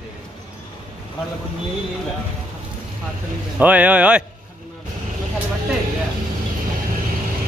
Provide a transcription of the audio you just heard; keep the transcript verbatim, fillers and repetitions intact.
ओए ओए ओए।